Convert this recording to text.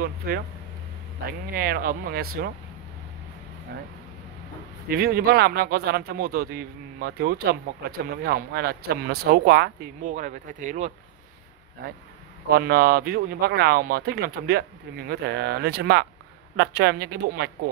Luôn, phê lắm, đánh nghe nó ấm mà nghe sướng lắm. Đấy. Thì ví dụ như bác làm đang có dàn 501 rồi thì mà thiếu trầm hoặc là trầm nó bị hỏng hay là trầm nó xấu quá thì mua cái này về thay thế luôn. Đấy. Còn ví dụ như bác nào mà thích làm trầm điện thì mình có thể lên trên mạng đặt cho em những cái bộ mạch của.